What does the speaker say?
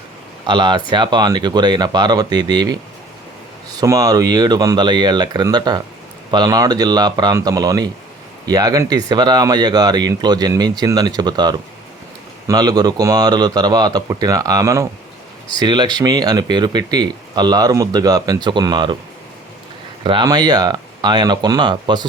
అలా శాపానికి గురైన పార్వతీదేవి సుమారు 700 ఏళ్ల క్రిందట పలనాడు జిల్లా ప్రాంతంలోని యాగంటి శివరామయ్య గారి ఇంట్లో జన్మించిందని చెబుతారు. నలుగురు కుమారుల తర్వాత పుట్టిన ఆమెను శ్రీలక్ష్మి అని పేరు పెట్టి అల్లారుముద్దుగా పెంచుకున్నారు. రామయ్య ఆయనకున్న పశు